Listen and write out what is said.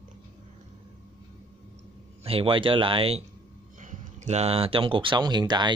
Thì quay trở lại là trong cuộc sống hiện tại.